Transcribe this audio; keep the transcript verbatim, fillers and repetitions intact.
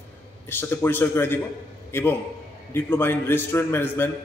এর সাথে পরিচয় করে দিব এবং diploma in restaurant management.